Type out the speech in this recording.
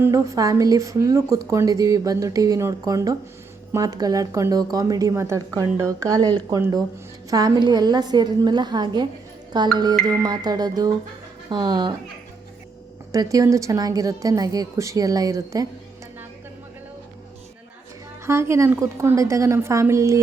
Family full ಕೂತ್ಕೊಂಡಿದ್ದೀವಿ ಬಂದು TV ನೋಡಿಕೊಂಡು, ಮಾತುಗಳಾಡ್ಕೊಂಡು, comedy ಮಾತಾಡ್ಕೊಂಡು, ಕಾಲು ಎಳ್ಕೊಂಡು, ಫ್ಯಾಮಿಲಿ ಎಲ್ಲ ಸೇರಿದ ಮೇಲೆ ಹಾಗೆ ಕಾಲು ಎಳೆಯೋದು, ಮಾತಾಡೋದು, ಪ್ರತಿಯೊಂದು ಚೆನ್ನಾಗಿರುತ್ತೆ, ನಗೆ ಖುಷಿ ಎಲ್ಲ ಇರುತ್ತೆ. ಹಾಗೆ ನಾನು ಕೂತ್ಕೊಂಡಿದ್ದಾಗ ನಮ್ಮ ಫ್ಯಾಮಿಲಿಲಿ.